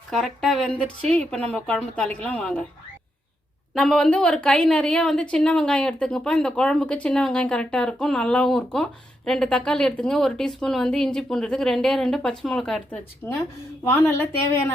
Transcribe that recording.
கரெக்டாக வெந்துருச்சு. இப்போ நம்ம குழம்பு தாளிக்கலாம் வாங்க. நம்ம வந்து ஒரு கை நிறைய வந்து சின்ன வெங்காயம் எடுத்துக்கங்கப்பா. இந்த குழம்புக்கு சின்ன வெங்காயம் கரெக்டாக இருக்கும், நல்லாவும் இருக்கும். 2 தக்காளி எடுத்துங்க. 1 டீஸ்பூன் வந்து இஞ்சி பூண்டு எடுத்துக்க. ரெண்டே ரெண்டு பச்சை மிளகாய் எடுத்து வச்சுக்கோங்க. வானலில் தேவையான